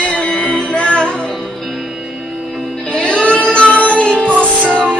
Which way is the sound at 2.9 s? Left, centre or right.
Left.